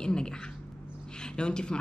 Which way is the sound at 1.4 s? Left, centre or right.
Left.